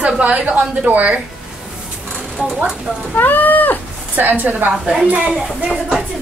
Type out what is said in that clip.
A bug on the door. Oh, what the? To enter the bathroom. And then there's a bunch of